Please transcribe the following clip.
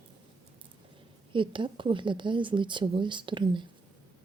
І так виглядає з лицьової сторони.